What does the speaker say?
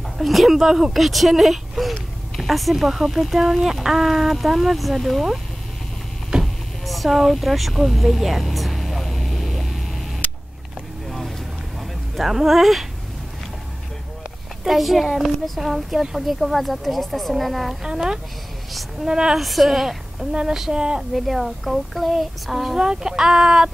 V něm plavou kačeny. Asi pochopitelně a tamhle vzadu jsou trošku vidět. Tamhle. Takže my bychom vám chtěli poděkovat za to, že jste se na nás, Ano, na naše video koukli. Spíš vlog a.